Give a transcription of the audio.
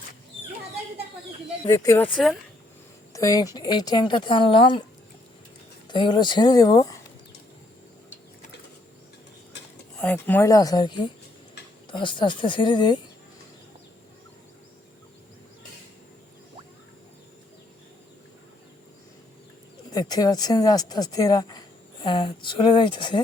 দেখতে পাচ্ছেন? তো এই ট্যাঙ্কটাতে আনলাম, তো এগুলো ছেড়ে দেবো। অনেক ময়লা আছে আর কি, তো আস্তে আস্তে ছেড়ে দিই। দেখতে পাচ্ছেন যে আস্তে আস্তে এরা চলে যাইতেছে।